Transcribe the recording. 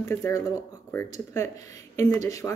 because they're a little awkward to put in the dishwasher.